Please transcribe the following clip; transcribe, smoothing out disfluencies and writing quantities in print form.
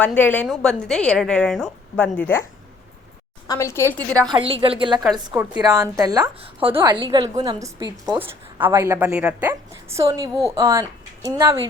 ಒಂದು ಎಳೆನೂ ಬಂದಿದೆ, ಎರಡು ಎಳೆನೂ ಬಂದಿದೆ. ಆಮೇಲೆ ಕೇಳ್ತಿದ್ದೀರಾ, ಹಳ್ಳಿಗಳಿಗೆಲ್ಲ ಕಳಿಸ್ಕೊಡ್ತೀರಾ ಅಂತೆಲ್ಲ. ಹೌದು, ಹಳ್ಳಿಗಳಿಗೂ ನಮ್ಮದು speed post available ಇರುತ್ತೆ. ಸೊ ನೀವು ಇನ್ನೂ.